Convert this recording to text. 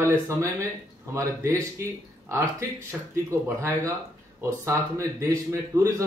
वाले समय में हमारे देश की आर्थिक शक्ति को बढ़ाएगा और साथ में देश में टूरिज्म।